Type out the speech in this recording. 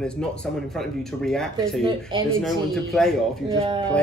There's not someone in front of you to react to. There's no one to play off. You're just